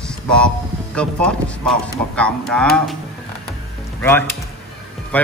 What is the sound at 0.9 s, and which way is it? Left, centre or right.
Speech, centre.